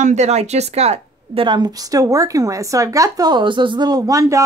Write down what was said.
That I just got that I'm still working with. So I've got those little $1.